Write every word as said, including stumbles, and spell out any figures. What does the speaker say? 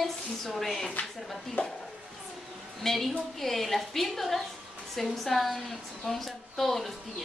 Y sobre el preservativo. Me dijo que las píldoras se usan, se pueden usar todos los días.